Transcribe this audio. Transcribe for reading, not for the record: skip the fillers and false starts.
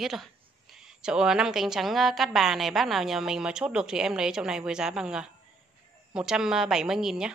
Hết rồi. Chậu 5 cánh trắng cát bà này, bác nào nhà mình mà chốt được thì em lấy chậu này với giá bằng 170.000 nhé.